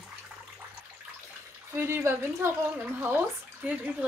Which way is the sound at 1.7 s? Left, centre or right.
Right.